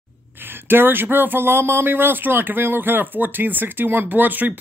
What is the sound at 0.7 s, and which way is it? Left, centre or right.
Speech, right.